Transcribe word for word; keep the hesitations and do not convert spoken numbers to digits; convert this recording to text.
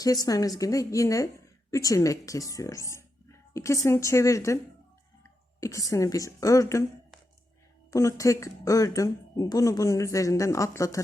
Kesmemiz yine yine üç ilmek kesiyoruz. İkisini çevirdim. İkisini bir ördüm. Bunu tek ördüm. Bunu bunun üzerinden atlatarak.